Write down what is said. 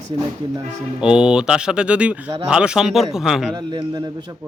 চিনে কি না চিনে। ও, তার সাথে যদি যারা ভালো সম্পর্ক, হ্যাঁ। তারা লেনদেনের বিষয়।